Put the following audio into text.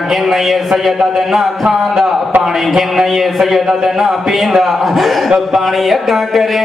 گھن آئی اے، سید آہدے نہ کھاندا، پاݨی گھن آئی اے، سید آہدے نہ پیندا، پاݨی اڳاں کرے۔